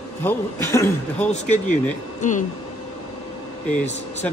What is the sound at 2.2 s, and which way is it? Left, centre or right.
Speech, left.